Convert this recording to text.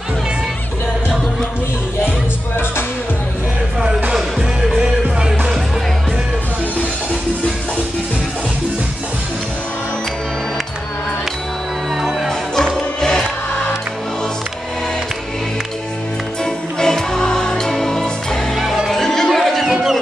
You gotta keep on doing.